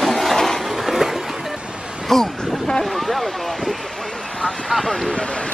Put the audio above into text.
Boom!